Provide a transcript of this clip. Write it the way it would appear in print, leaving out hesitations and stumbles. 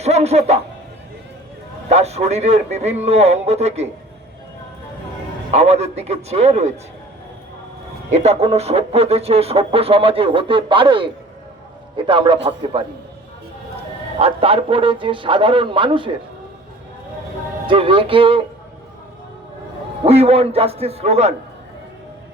নৃশংসতা তার শরীরের বিভিন্ন অঙ্গ থেকে আমাদের দিকে চেয়ে রয়েছে। এটা কোনো সভ্য দেশে, সভ্য সমাজে হতে পারে, এটা আমরা ভাবতে পারি। আর তারপরে যে সাধারণ মানুষের যে রেগে "We want justice" slogan.